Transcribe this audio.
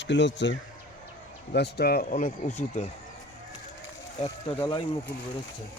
মুশকিল হচ্ছে গাছটা অনেক উঁচুতে, একটা ডালাই মুকুল বেরোচ্ছে।